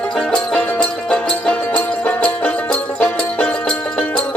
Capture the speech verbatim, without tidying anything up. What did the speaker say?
(no speech)